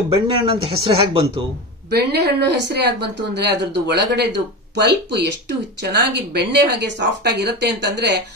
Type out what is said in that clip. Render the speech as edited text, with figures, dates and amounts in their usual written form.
ಬೆಣ್ಣೆಹಣ್ಣು ಅಂತ ಹೆಸರು ಹೇಗೆ ಬಂತು? ಬೆಣ್ಣೆಹಣ್ಣು ಹೆಸರು ಯಾಕೆ ಬಂತು ಅಂದ್ರೆ ಅದ್ರದ್ದು ಒಳಗಡೆದು ಪಲ್ಪ್ ಎಷ್ಟು ಚೆನ್ನಾಗಿ ಬೆಣ್ಣೆ ಹಾಗೆ ಸಾಫ್ಟ್ ಆಗಿರುತ್ತೆ ಅಂತಂದ್ರೆ.